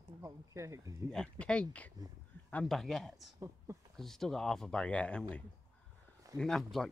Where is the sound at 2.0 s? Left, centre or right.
Centre.